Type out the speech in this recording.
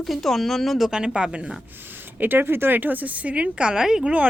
কিন্তু অন্য অন্য দোকানে পাবেন না। এটার ভিতর এটা হচ্ছে sea green colour, এগুলো।